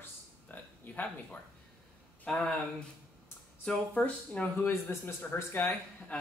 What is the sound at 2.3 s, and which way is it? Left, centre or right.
Speech, centre.